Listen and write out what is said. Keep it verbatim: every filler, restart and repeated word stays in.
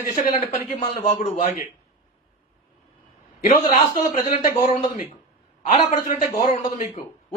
చేశాడు. ఇలాంటి పనికి మనల్ని వాగుడు వాగే. ఈరోజు రాష్ట్రంలో ప్రజలంటే గౌరవం ఉండదు మీకు, ఆడపడుచులంటే గౌరవం ఉండదు మీకు.